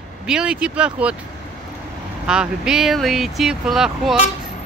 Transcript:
Белый теплоход. Ах, белый теплоход.